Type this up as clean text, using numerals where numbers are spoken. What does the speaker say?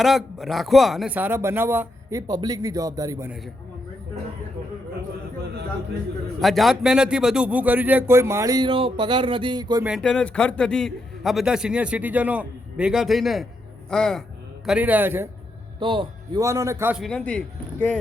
સારા રાખવા અને સારા બનાવવા એ પબ્લિકની જવાબદારી બને છે. આ જાત મહેનતથી બધું ઊભું કર્યું છે. કોઈ માળીનો પગાર નથી, કોઈ મેન્ટેનન્સ ખર્ચ નથી. આ બધા સિનિયર સિટીઝનો ભેગા થઈને આ કરી રહ્યા છે. તો યુવાનોને ખાસ વિનંતી કે.